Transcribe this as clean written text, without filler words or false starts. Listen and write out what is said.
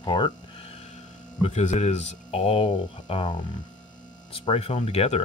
Part because it is all spray foam together.